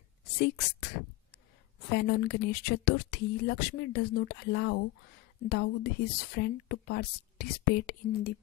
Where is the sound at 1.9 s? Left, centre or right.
Left.